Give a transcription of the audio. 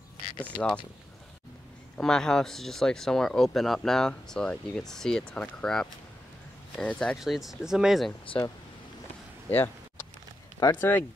This is awesome. And my house is just like somewhere open up now, so like you can see a ton of crap. And it's actually, it's amazing. So, yeah. Fahrzeug.